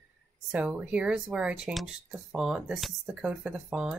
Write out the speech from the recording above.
So here's where I changed the font. This is the code for the font.